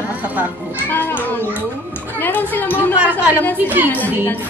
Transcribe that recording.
Sa taco. Parang ano. Meron sila mga Yung parang alam mo si Cindy.